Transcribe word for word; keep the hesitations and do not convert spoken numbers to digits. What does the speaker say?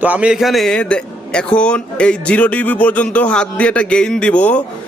তো আমি এখানে এখন এই জিরো ডিবি পর্যন্ত হাত দিয়ে একটা গেইন দিব।